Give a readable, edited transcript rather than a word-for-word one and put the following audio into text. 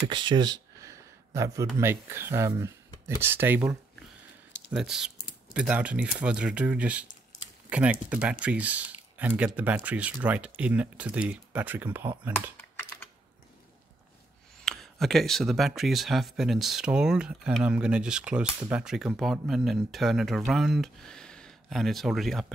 fixtures that would make it stable. Let's, without any further ado, just connect the batteries and get the batteries right into the battery compartment. Okay, so the batteries have been installed, and I'm going to just close the battery compartment and turn it around, and it's already up.